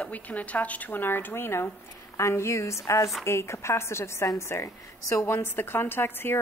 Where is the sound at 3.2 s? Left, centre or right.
Left.